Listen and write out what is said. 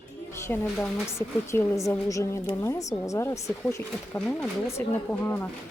Ще недавно всі хотіли завужені донизу, а зараз всі хочуть, і тканина досить непогана.